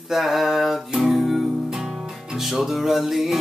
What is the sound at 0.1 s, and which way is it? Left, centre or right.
Music, centre.